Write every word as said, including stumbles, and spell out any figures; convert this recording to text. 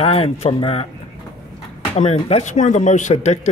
Dying from that. I mean, that's one of the most addictive.